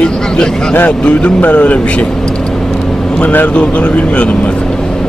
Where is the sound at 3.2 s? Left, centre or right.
Left.